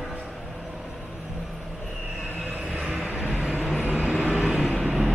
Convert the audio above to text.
(no speech)